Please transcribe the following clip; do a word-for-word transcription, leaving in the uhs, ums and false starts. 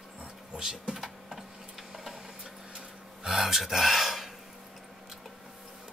うん、美味しい。あー、美味しかった。